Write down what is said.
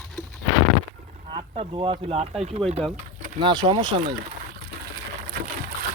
আটটা দোয়া ছিল, আটটাই চুবাইতাম। না, সমস্যা নাই।